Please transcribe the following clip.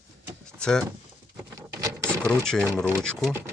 Це скручуємо ручку.